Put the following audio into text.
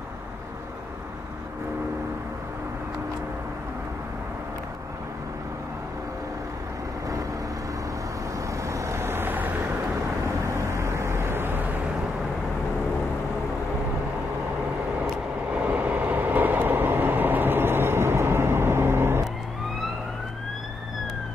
(no speech)